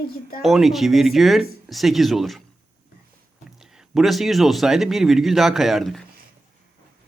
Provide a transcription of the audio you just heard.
12,8 olur. Burası 100 olsaydı bir virgül daha kayardık.